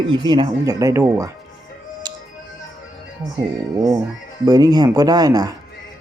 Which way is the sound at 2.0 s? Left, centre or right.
Centre.